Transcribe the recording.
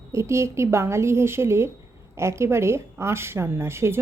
এটি একটি বাঙালি হেসেলের একেবারে আঁশ রান্না। সেজন্য।